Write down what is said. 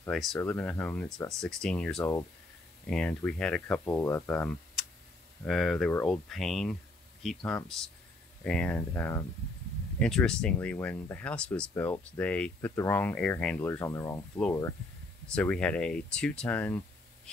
Place. So I live in a home that's about 16 years old, and we had a couple of, they were old Payne heat pumps, and interestingly, when the house was built, they put the wrong air handlers on the wrong floor. So we had a 2-ton